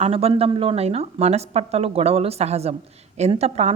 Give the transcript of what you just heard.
అనుబంధంలోనైనా మనస్పర్ధలు, గొడవలు సహజం. ఎంత ప్రాణ.